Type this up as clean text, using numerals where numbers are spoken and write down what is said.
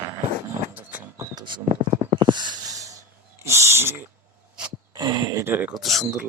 দেখেন কত সুন্দর ফুল। ইস, এটারে কত সুন্দর।